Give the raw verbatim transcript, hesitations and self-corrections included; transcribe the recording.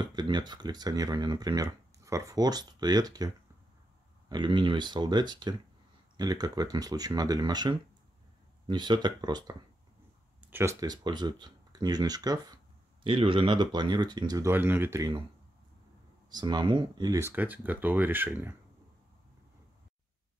Предметов коллекционирования, например, фарфор, статуэтки, алюминиевые солдатики или, как в этом случае, модели машин, не все так просто. Часто используют книжный шкаф или уже надо планировать индивидуальную витрину самому или искать готовые решения.